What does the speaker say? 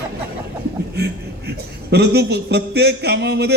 परंतु प्रत्येक कामामध्ये.